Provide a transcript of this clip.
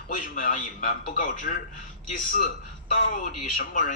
为什么要隐瞒不告知？第四，到底什么人？